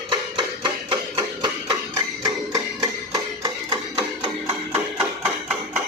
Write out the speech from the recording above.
(no speech)